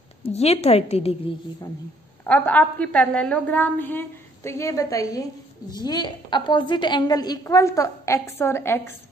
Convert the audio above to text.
ये 30 degree given है। अब आपकी पैरेललोग्राम है तो ये बताइए ये opposite angle equal, तो x और x।